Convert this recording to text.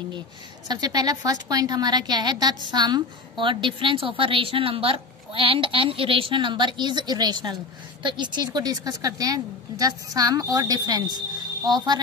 सबसे पहला first point हमारा क्या है, the sum or difference of a rational number and an irrational number is irrational. तो इस चीज को डिस्कस करते हैं, जस्ट सम और difference of a.